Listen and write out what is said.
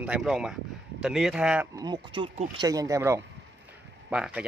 តែម្ដងបាទធានាថាមុខជូតគូតខ្ចីញ៉ាញ់តែម្ដងបាទ។